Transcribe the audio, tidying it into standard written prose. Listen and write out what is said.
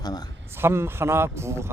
3191.